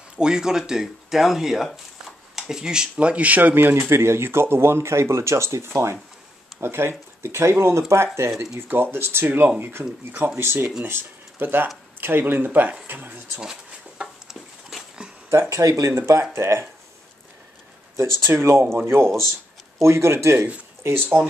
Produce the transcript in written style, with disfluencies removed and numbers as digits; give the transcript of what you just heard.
All you've got to do down here, if you like you showed me on your video, you've got the one cable adjusted fine. Okay, the cable on the back there that you've got that's too long, you can't really see it in this, but that cable in the back, come over the top. That cable in the back there that's too long on yours, all you've got to do is on